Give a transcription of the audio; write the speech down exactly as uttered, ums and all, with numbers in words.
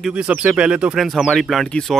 क्योंकि सबसे पहले तो फ्रेंड्स हमारी प्लांट की सॉइल।